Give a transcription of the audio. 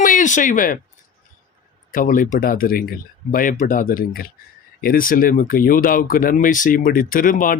செய்வேன். கவலைப்படாதிருங்கள், பயப்படாதிருங்கள். எருசலேமுக்கு யூதாவுக்கு நன்மை செய்யும்படி திரும்ப.